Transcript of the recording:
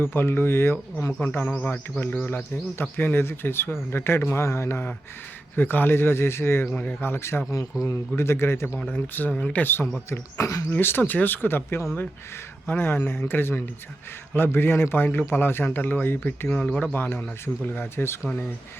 పళ్ళు ఏ అమ్ముకుంటాను, అరటి పళ్ళు లేకపోతే తప్పేం లేదు, చేసుకో. రిటైర్డ్ మా ఆయన కాలేజీలో చేసి మరి కాలక్షేపం గుడి దగ్గర అయితే బాగుంటుంది. వెంకటేశ్వర స్వామి భక్తులు ఇష్టం చేసుకో, తప్పేముంది అని ఆయన ఎంకరేజ్మెంట్ ఇచ్చారు. అలా బిర్యానీ పాయింట్లు, పలావ్ సెంటర్లు అవి పెట్టిన వాళ్ళు కూడా బాగానే ఉన్నారు. సింపుల్గా చేసుకొని.